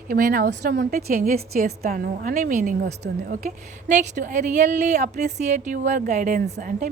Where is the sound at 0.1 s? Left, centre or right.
Right.